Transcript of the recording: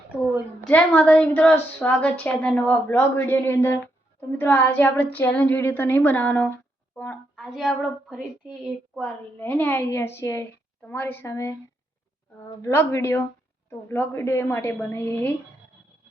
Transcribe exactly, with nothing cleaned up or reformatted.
તો જય માતાજી મિત્રો, સ્વાગત છે આજના નવા બ્લોગ વિડીયોની અંદર. તો મિત્રો, આજે આપણે ચેલેન્જ વિડીયો તો નહીં બનાવવાનો, પણ આજે આપણે ફરીથી એકવાર લઈને આવી ગયા છીએ તમારી સામે બ્લોગ વિડીયો. તો બ્લોગ વિડીયો એ માટે બનાવીએ.